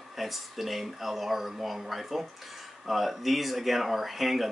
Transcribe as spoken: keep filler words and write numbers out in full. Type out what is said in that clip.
Hence the name L R, or long rifle. Uh, these again are handgun.